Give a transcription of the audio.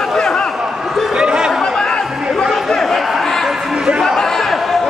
Stay heavy.